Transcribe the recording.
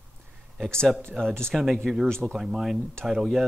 Except just kind of make yours look like mine. Title, yes.